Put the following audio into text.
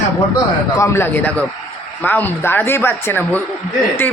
কম লাগে। দেখো মা দাঁড়াতেই পারছে না, উঠতেই।